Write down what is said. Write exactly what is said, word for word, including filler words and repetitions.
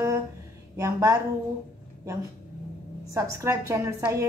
Yang baru, yang subscribe channel saya.